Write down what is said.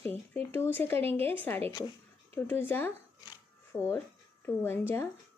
3। फिर 2 से करेंगे सारे को, 2 2 ज़ा 4, 2 1 ज़ा।